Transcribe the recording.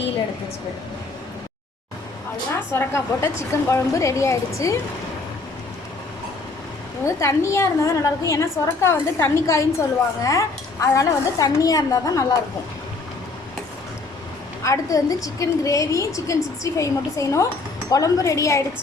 கீழே எடுத்து வச்சுக்கிறேன். அவ்வளோதான், சொரக்காய் போட்டால் சிக்கன் குழம்பு ரெடி ஆயிடுச்சு. இது வந்து தண்ணியாக இருந்தால் தான் நல்லாயிருக்கும். ஏன்னா சொரக்காய் வந்து தண்ணி காயின்னு சொல்லுவாங்க. அதனால் வந்து தண்ணியாக இருந்தால் தான் நல்லாயிருக்கும். அடுத்து வந்து chicken gravy, chicken 65 மட்டும் செய்யணும். குழம்பு ரெடி ஆயிடுச்சு.